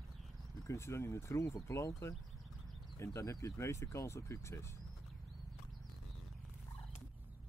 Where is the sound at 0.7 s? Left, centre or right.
Left.